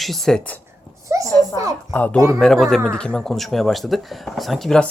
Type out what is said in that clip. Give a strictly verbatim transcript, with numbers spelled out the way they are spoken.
Set. Sushi set. Aa, doğru, merhaba demedik, hemen konuşmaya başladık. Sanki biraz.